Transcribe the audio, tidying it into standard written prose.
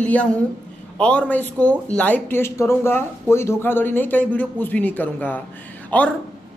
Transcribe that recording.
लिया हूँ और मैं इसको लाइव टेस्ट करूँगा, कोई धोखाधड़ी नहीं, कहीं वीडियो पोस्ट भी नहीं करूँगा। और।